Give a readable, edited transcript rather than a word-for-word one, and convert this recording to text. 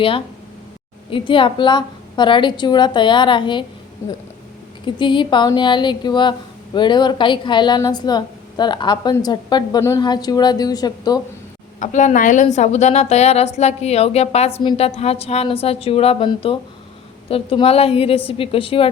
इथे आपला फराळी चिवडा तयार आहे. कितीही पाहुणे आले किंवा वेळेवर काही खायला नसलं तर आपण झटपट बनवून हा चिवडा देऊ शकतो. आपला नायलन साबुदाणा तयार असला की अवघ्या 5 मिनिटात हा छान असा चिवडा बनतो. तर तुम्हाला ही रेसिपी कशी वाटली?